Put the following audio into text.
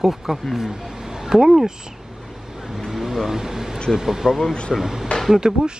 Ковка. Помнишь? Ну да. Что, попробуем, что ли? Ну ты будешь?